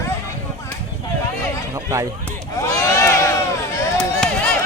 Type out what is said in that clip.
ครับไกล